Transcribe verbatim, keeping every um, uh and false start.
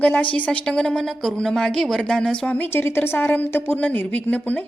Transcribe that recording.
गलाशी साष्टांग नमन करून मागे वरदान. स्वामी चरित्र सारामृत पूर्ण निर्विघ्न पुणे.